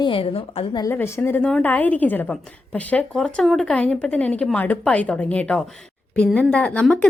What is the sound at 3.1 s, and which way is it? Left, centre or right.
A woman's voice, centre.